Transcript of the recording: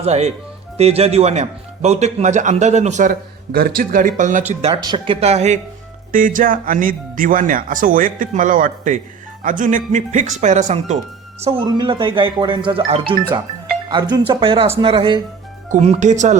आहे तेजा दिवाण्या. बहुतेक माझ्या अंदाजानुसार घरचीच गाडी पळण्याची दाट शक्यता आहे तेजा आणि दिवाण्या, असं वैयक्तिक मला वाटतंय. अजून एक मी फिक्स पायरा सांगतो. सौ उर्मिलाताई गायकवाड यांचा जो अर्जुनचा पायरा असणार आहे कुमठेचा.